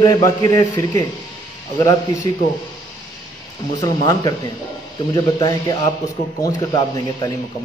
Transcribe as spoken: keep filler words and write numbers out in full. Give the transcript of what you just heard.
रहे बाकी रहे फ़िरके, अगर आप किसी को मुसलमान करते हैं तो मुझे बताएं कि आप उसको कौन सी किताब देंगे तालीम मुकम्मल।